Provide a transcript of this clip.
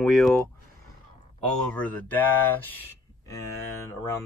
Wheel all over the dash and around.